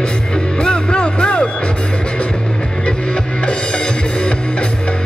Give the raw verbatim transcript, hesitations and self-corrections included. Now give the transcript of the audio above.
Move, move, move.